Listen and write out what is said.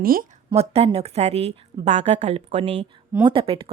మొత్తాన్ని ఒకసారి బాగా కలుపుకొని మూత పెట్టుకొని.